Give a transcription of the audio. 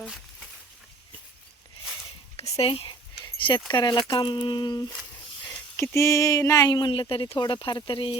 कसं आहे, शेतकऱ्याला काम किती नाही म्हणलं तरी थोडंफार तरी.